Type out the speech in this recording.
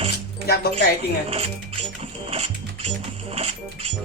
อยากต้มไก่จริงเลย